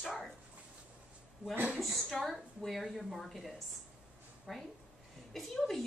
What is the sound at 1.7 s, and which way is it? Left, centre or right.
A woman's voice, centre.